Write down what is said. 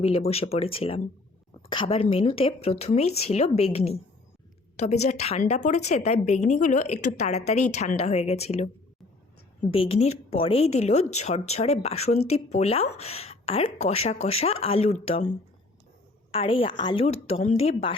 টেবিলে বসে পড়েছিলাম। খাবার মেনুতে প্রথমেই ছিল বেগনি। তবে যা ঠান্ডা পড়েছে তাই বেগনিগুলো একটু তাড়াতাড়ি ঠান্ডা হয়ে গেছিল। বেগনির পরেই দিল ঝরঝরে বাসন্তী পোলাও আর কষা কষা আলুর দম। আর এই আলুর দম দিয়ে।